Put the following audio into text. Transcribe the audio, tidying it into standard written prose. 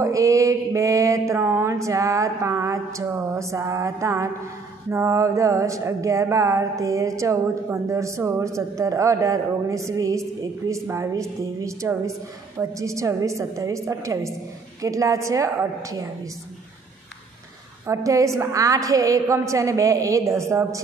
1, 2, 3, 4, 5, 6, 7, 8, 9, 10, 11, 12, 13, 14, 15, 16, 17, 18, 19, 20, 21, 22, 23, 24, 25, 26, 27, 28. કેટલા છે? 28. 28માં 8 એ એકમ છે અને 2 એ દશક છે.